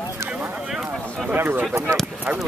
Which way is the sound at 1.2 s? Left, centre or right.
Right.